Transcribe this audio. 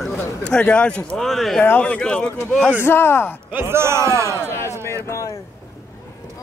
Hey guys. Morning. Huzzah! Huzzah! Made of iron.